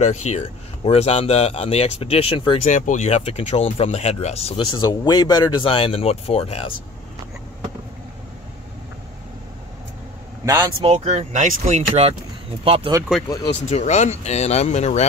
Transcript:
Are here. Whereas on the Expedition, for example, you have to control them from the headrest. So this is a way better design than what Ford has. Non-smoker, nice clean truck. We'll pop the hood quick, listen to it run, and I'm gonna wrap.